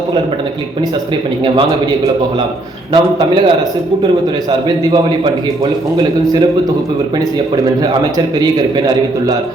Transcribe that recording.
Colour பட்டனை click பண்ணி subscribe பண்ணிக்கங்க. வாங்க வீடியோக்குள்ள போகலாம். நாம் தமிழக அரசு கூட்டுறவுத்துறை சார்பில் தீபாவளி பண்டிகை போல் பொங்கலுக்கும் சிறப்பு தொகுப்பு விற்பனை செய்யப்படும் என்று அமைச்சர் பெரிய கருப்பையன் அறிவித்துள்ளார்.